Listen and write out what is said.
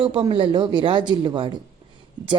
రూపములలో విరాజిల్లువాడు.